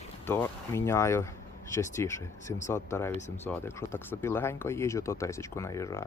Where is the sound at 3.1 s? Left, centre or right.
Centre.